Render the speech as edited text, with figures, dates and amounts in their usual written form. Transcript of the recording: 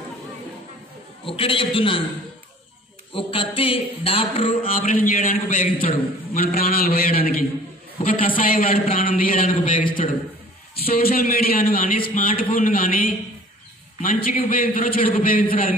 ఒక్కటే చెప్తున్నా, ఒక కత్తి డాక్టర్ ఆపరేషన్ చేయడానికి ఉపయోగిస్తాడు, మన ప్రాణాలు పోయడానికి. ఒక కషాయ వాడు ప్రాణం తీయడానికి ఉపయోగిస్తాడు. సోషల్ మీడియాను కానీ స్మార్ట్ ఫోన్ కానీ మంచికి ఉపయోగిస్తారో చెడుకు ఉపయోగిస్తారో అది.